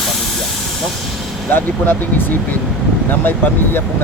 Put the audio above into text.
Pamilya. No? Lagi po nating isipin na may pamilya pong